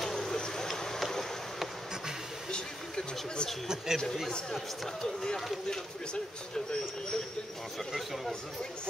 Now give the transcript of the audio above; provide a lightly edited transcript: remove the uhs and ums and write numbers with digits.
Je sais pas, tu. Eh ben oui. À tourner dans tous les sens, je me suis dit, attends, Ça colle sur le rouge.